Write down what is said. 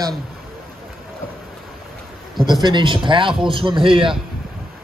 To the finish, powerful swim here.